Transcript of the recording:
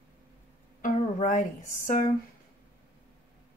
Alrighty, so.